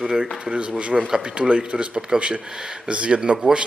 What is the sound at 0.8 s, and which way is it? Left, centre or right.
Speech, right.